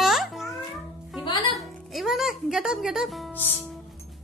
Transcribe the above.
Ivana, Ivana, get up, get up.